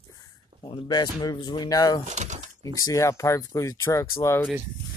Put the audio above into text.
One of the best movers we know. You can see how perfectly the truck's loaded.